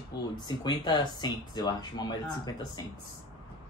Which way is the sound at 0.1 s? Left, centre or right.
Left.